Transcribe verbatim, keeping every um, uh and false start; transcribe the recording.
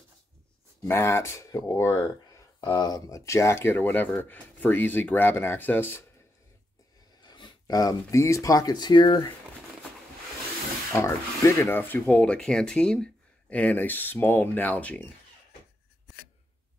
mat or um, a jacket or whatever for easy grab and access. Um, these pockets here are big enough to hold a canteen and a small Nalgene.